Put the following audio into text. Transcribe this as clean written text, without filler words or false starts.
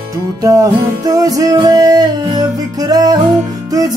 टूटा हूँ तुझ में, बिखरा हूँ तुझ।